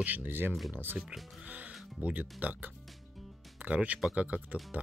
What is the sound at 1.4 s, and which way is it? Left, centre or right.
Music, right.